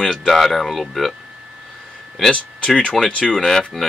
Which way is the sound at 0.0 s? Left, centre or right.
Centre.